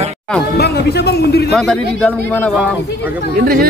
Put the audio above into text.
Bang, nggak bisa bang, mundurin. Bang, tadi di dalam gimana, Bang? Indri sini.